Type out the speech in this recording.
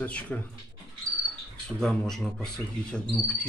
Сюда можно посадить одну птицу.